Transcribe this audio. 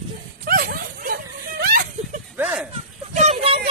Ve. Come, come.